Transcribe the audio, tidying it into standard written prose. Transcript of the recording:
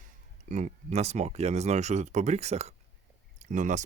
Ну, на смак. Я не знаю, що тут по бріксах. Ну, на